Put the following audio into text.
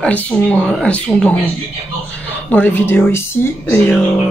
Elles sont dans les vidéos ici. Et